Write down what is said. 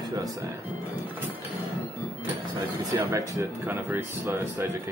Should I say? Okay, so as you can see, I'm back to that kind of very slow stage. Okay.